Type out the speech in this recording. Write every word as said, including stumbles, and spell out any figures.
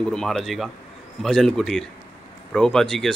गुरु महाराज जी का भजन कुटीर, प्रभुपाद जी के।